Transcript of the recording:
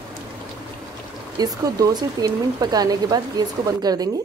इसको 2 से 3 मिनट पकाने के बाद गैस को बंद कर देंगे।